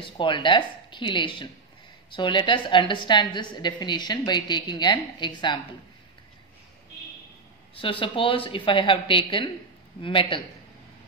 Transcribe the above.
Is called as chelation. So let us understand this definition by taking an example. So suppose if I have taken metal.